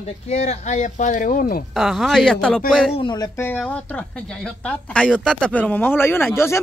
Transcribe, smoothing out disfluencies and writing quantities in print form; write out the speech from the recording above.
Donde quiera haya padre uno. Ajá, y hasta lo puede. Uno le pega a otro, ya yo tata. Ay, yo tata, pero mamá solo hay una. Yo siempre.